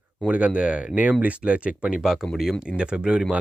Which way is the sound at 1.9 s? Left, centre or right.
Centre.